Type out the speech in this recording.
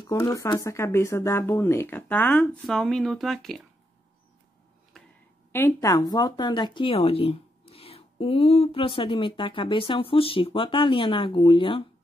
Como eu faço a cabeça da boneca, tá? Só um minuto aqui. Então, voltando aqui, olha. O procedimento da cabeça é um fuxico. Bota a linha na agulha.